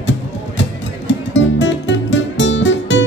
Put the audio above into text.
(no speech)